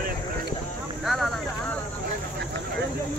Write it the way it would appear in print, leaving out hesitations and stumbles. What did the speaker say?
لا لا لا.